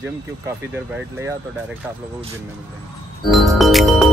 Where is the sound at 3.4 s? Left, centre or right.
Centre.